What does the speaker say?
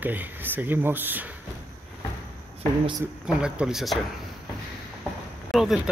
Ok, seguimos con la actualización.